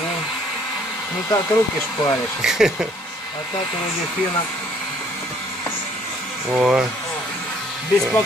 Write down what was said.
Ну так руки шпаришь. А так вроде феном. О. Без.